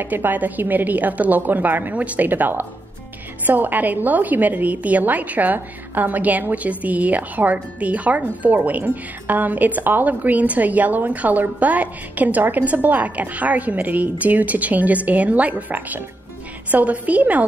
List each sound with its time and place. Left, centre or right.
0.0 s a woman's voice: right